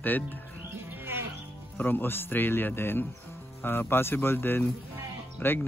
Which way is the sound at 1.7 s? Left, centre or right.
Left.